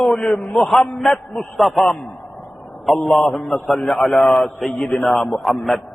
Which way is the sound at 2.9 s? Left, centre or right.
Centre.